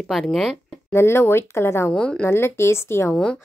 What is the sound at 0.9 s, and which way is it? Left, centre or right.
A woman's voice, left.